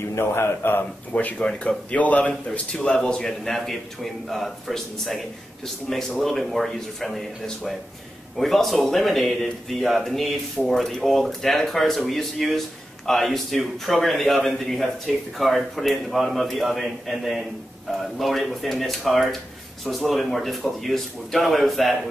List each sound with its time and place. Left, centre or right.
0.1 s a man's voice: left
1.4 s a man's voice: centre
1.9 s a man's voice: left; by 22.1 s centre